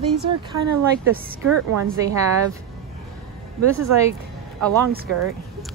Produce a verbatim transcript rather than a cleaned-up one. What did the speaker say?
These are kind of like the skirt ones they have, but this is like a long skirt.